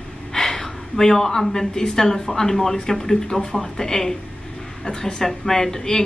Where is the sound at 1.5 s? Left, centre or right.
Centre.